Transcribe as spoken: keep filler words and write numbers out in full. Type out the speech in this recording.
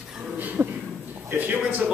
If humans